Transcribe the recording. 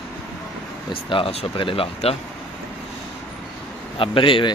Questa sua prelevata. A breve.